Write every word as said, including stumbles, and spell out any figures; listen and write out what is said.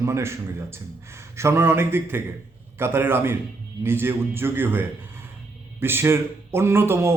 সম্মানের সঙ্গে যাচ্ছেন। সম্মান অনেক দিক থেকে। কাতারের আমির নিজে উদ্যোগী হয়ে বিশ্বের অন্যতম।